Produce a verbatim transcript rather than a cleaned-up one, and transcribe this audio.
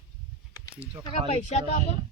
કાકા, પૈસા તો આપો.